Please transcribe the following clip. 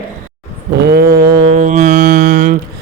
ஓம்.